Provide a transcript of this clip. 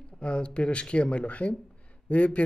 пирожки המלוחים.